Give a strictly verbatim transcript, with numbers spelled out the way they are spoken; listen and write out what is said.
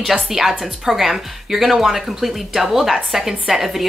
Just the AdSense program, you're gonna wanna completely double that second set of videos.